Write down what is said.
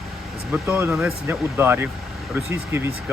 З метою нанесення ударів російські війська.